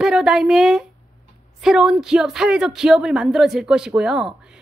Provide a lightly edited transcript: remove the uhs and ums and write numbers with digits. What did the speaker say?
패러다임의 새로운 기업, 사회적 기업을 만들어질 것이고요.